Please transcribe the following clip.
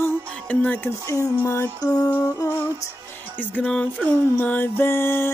And I can feel my blood is growing through my veins.